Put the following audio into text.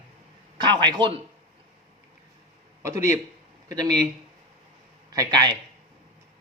ข้าวไข่ข้น วัตถุดิบก็จะมีไข่ไก่